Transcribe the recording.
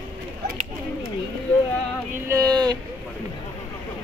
Gila, gila.